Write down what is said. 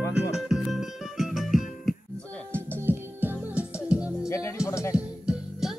One more. Okay. Get ready for the next.